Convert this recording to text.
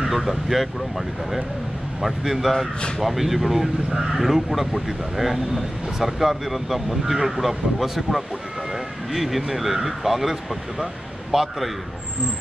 ದೊಡ್ಡ ಅಧ್ಯಾಯ ಕೂಡ ಮಾಡಿದ್ದಾರೆ. ಮಠದಿಂದ ಸ್ವಾಮೀಜಿಗಳು ಗಡುವು ಕೂಡ ಕೊಟ್ಟಿದ್ದಾರೆ. ಸರ್ಕಾರದಿರೋಂಥ ಮಂತ್ರಿಗಳು ಕೂಡ ಭರವಸೆ ಕೂಡ ಕೊಟ್ಟಿದ್ದಾರೆ. ಈ ಹಿನ್ನೆಲೆಯಲ್ಲಿ ಕಾಂಗ್ರೆಸ್ ಪಕ್ಷದ ಪಾತ್ರ ಏನು?